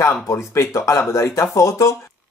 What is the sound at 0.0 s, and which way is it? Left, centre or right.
Speech, left.